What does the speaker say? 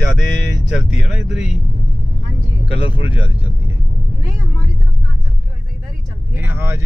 ज़्यादा चलती है ना इधर ही? हाँ जी। कलरफुल ज़्यादा चलती है। नहीं, हमारी तरफ कहाँ चलती है, इधर ही चलती है। नहीं, हाँ।